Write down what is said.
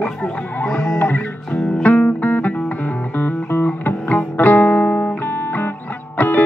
Which was.